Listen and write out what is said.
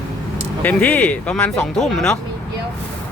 เต็มที่ประมาณ2 ทุ่มอะเนาะ มีเกี๊ยว